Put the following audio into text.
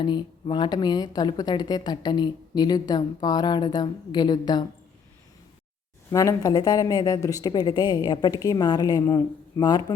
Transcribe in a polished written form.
ఓటమి తలుపు తడితే తట్టని, నిలుద్దాం, పోరాడుదాం, గెలుద్దాం. మనం ఫలితాల మీద దృష్టి పెడితే ఎప్పటికీ మారలేము. మార్పు.